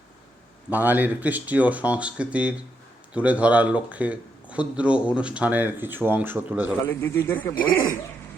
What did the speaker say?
বাঙালির কৃষ্টি ও সংস্কৃতির তুলে ধরার লক্ষ্যে ক্ষুদ্র অনুষ্ঠানের কিছু অংশ তুলে ধরা। তাহলে দিদিদেরকে বলছি।